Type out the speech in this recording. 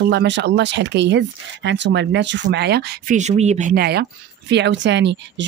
الله ما شاء الله شحال كيهز. هانتوما البنات شوفوا معايا، فيه جويب هنايا، في عاوتاني.